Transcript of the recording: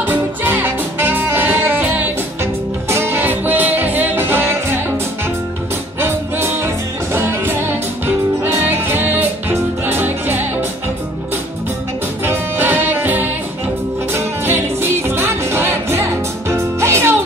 Jack, Black Jack, halfway to heaven, Black Jack. Oh no, Black Jack, Black Jack, Black Jack, Black Jack, Tennessee's finest Black Jack. Hey, don't.